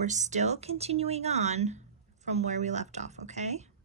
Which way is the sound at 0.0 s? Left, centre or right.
Centre.